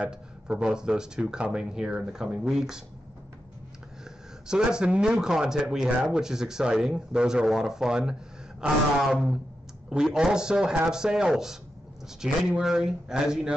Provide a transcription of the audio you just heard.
For both of those two coming here in the coming weeks. So that's the new content we have, which is exciting. Those are a lot of fun. We also have sales. It's January, as you know.